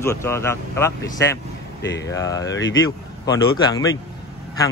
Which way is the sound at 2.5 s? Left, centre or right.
Left.